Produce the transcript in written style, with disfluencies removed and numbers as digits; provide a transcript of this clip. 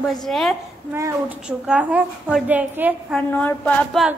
बज रहे हैं, मैं उठ चुका हूँ और देखिए हन और पापा।